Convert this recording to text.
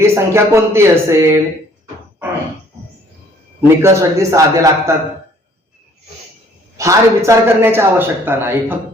संख्या कोणती असेल? निकष अगदी साधे लागतात, फार विचार करण्याची आवश्यकता नाही. फक्त.